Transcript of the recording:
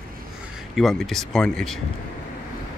You won't be disappointed.